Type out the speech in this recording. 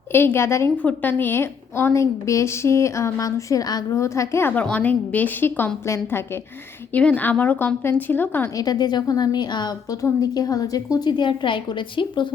এই গ্যাদারিং ফুডটা নিয়ে অনেক বেশি মানুষের আগ্রহ থাকে, আবার অনেক বেশি কমপ্লেন থাকে। ইভেন আমারও কমপ্লেন ছিল, কারণ এটা দিয়ে যখন আমি প্রথম দিকে হলো যে কুচি দেওয়ার ট্রাই করেছি, প্রথম।